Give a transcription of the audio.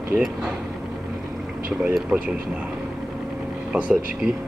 Trzeba je pociąć na paseczki.